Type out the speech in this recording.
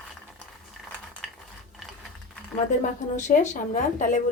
আমাদের মাখানো শেষ। আমরা টালে।